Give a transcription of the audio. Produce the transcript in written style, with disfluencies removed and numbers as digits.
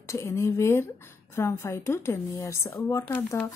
Anywhere from 5 to 10 years. What are the